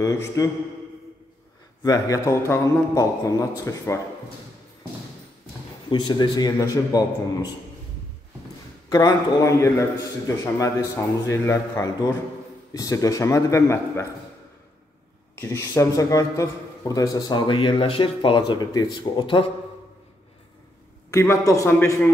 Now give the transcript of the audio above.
Böyükdür və yataq otağından balkonuna çıxış var. Bu hissədə isə yerləşir balkonumuz. Qranit olan yerlər isti döşəmədir, sanuzellər, koridor isti döşəmədir və mətbəx. Giriş hissəmizə qayıtdıq. Burada isə sağda yerləşir balaca bir detski otaq. Qiymət 95 min.